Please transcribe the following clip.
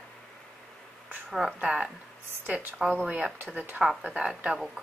That stitch all the way up to the top of that double.